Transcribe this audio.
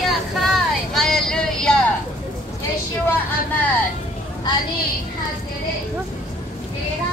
חי, הללויה. ישוע עמד, אני הדרך.